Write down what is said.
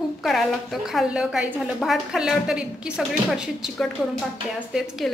खूप करायला लागतं. खाल्लं काही झालं, भात खाल्ल्यावर तर इतकी सगळी फरशी चिकट करून टाकते. आज तेच केलं.